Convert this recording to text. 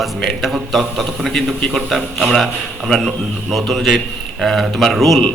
Made. দেখো, ততক্ষণে কিন্তু কী করতাম আমরা? নতুন যে তোমার রুল।